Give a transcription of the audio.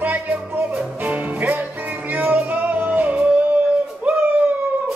Ragged woman can't leave you alone. Woo!